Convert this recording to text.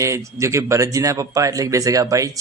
જો કે ભરતજીના પપ્પા એટલે બે સગા ભાઈ.